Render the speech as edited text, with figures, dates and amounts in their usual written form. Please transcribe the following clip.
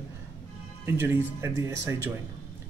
injuries at the SI joint.